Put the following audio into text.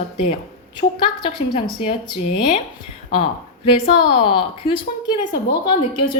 어때요? 촉각적 심상 쓰였지. 그래서 그 손길에서 뭐가 느껴져?